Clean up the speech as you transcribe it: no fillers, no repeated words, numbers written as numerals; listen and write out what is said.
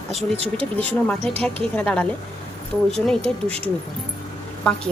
আসলে এই ছবিটা বিলিসোনার মাথায় ঠেকে এখানে দাঁড়ালে, তো ওই জন্য এটা দুষ্টুমি করে বাঁকিয়ে।